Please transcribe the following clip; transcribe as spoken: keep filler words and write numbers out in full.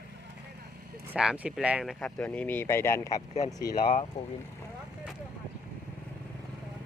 สามสิบ แรงนะครับ ตัวนี้มีใบดันขับเคลื่อนสี่ล้อ four wheel.